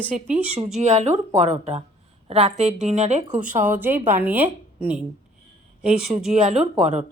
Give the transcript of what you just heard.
Recipe সুজি আলুর পরোটা। রাতের ডিনারে খুব সহজেই বানিয়ে নিন এই সুজি আলুর পরোটা।